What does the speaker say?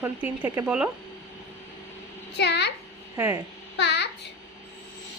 এখন 3 থেকে বলো। 4। হ্যাঁ। 5।